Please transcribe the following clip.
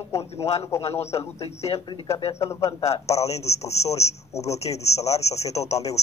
Continuando com a nossa luta e sempre de cabeça levantada. Para além dos professores, o bloqueio dos salários afetou também os